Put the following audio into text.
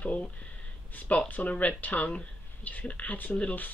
Spots on a red tongue. I'm just going to add some little